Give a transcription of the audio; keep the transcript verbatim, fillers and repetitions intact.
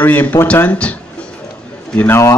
Very important in our.